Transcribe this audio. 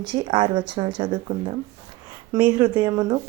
నుంచి 6 వచనాలు చదువుకుందాం. మీ హృదయమును.